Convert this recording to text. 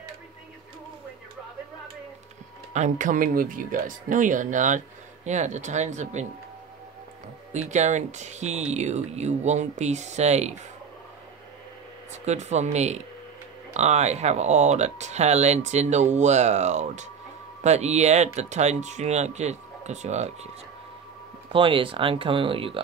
Everything is cool when you're Robin, Robin. I'm coming with you guys. No, you're not. Yeah, the Titans have been... We guarantee you, you won't be safe. It's good for me. I have all the talent in the world. But yet, the Titans do not get... Because you are kids. Point is, I'm coming with you guys.